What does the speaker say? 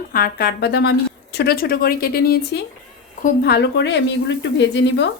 আর কাঠবাদাম আমি ছোট ছোট করে কেটে নিয়েছি। খুব ভালো করে আমি এগুলো একটু ভেজে নিব।